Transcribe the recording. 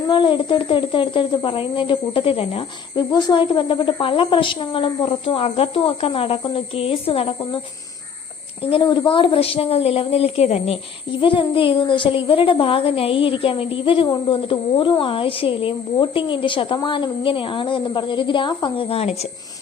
സിനിമകൾ എടുത്തെടുത്തെടുത്തെടുത്തെടുത്ത് പറയുന്നതിന്റെ കൂട്ടത്തിൽ തന്നെ ബിഗ് ബോസുമായിട്ട് ബന്ധപ്പെട്ട് പല പ്രശ്നങ്ങളും പുറത്തും അകത്തും ഒക്കെ നടക്കുന്നു, കേസ് നടക്കുന്നു, ഇങ്ങനെ ഒരുപാട് പ്രശ്നങ്ങൾ നിലനിൽക്കെ തന്നെ ഇവരെന്ത് ചെയ്തു എന്ന് വെച്ചാൽ ഇവരുടെ ഭാഗം ന്യായീകരിക്കാൻ വേണ്ടി ഇവർ കൊണ്ടുവന്നിട്ട് ഓരോ ആഴ്ചയിലെയും വോട്ടിങ്ങിന്റെ ശതമാനം ഇങ്ങനെയാണ് എന്ന് പറഞ്ഞൊരു ഗ്രാഫ് അങ്ങ് കാണിച്ച്.